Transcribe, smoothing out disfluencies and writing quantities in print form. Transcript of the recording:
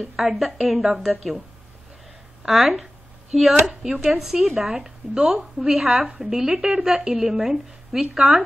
At the end of the queue. And here you can see that though we have deleted the element, we can't